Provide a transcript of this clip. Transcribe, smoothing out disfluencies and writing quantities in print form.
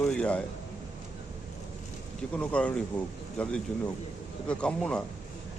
হয়ে যায়, যে কোনো কারণে হোক, যাদের জন্য হোক, সেটা কাম্য না।